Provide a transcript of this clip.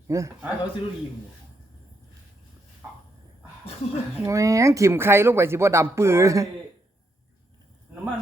เอ้อ เขาซื้อดีอยู่ แม่งถิ่มไข่ลงไปสิบ่ดำปื้อ น้ำมัน